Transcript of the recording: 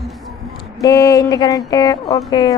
டே இந்த connect okay.